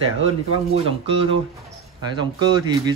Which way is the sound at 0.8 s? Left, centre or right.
Centre.